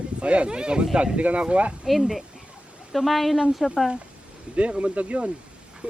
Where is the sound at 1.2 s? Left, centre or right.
Right.